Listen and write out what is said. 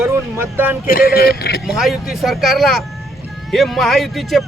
करून मतदान केलेले महायुती सरकारला, हे महायुतीचे.